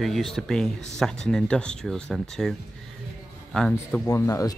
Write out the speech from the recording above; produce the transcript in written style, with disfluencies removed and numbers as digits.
Used to be Saturn Industrials, them two, and the one that was